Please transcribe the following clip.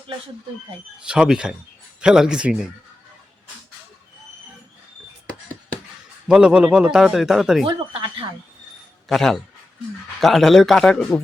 শুদ্ধই খাই। সবই খাই, ফেলার কিছুই নেই। বলো বলো বলো, তাড়াতাড়ি তাড়াতাড়ি। বলবো কাঁঠাল। কাঁঠাল। কাঁঠালের কাঁটা।